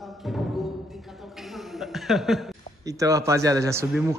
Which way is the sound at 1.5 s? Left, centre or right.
Centre.